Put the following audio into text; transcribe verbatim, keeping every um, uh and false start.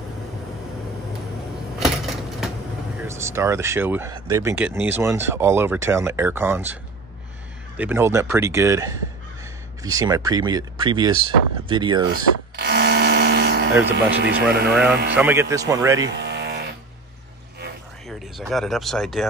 Here's the star of the show. They've been getting these ones all over town, the air cons. They've been holding up pretty good. If you see my previ- previous videos, there's a bunch of these running around. So I'm gonna get this one ready. Here it is. I got it upside down.